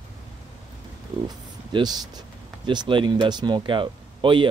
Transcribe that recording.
Oof, just letting that smoke out. Oh yeah,